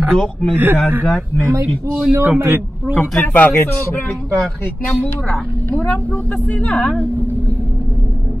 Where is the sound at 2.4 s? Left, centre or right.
Right.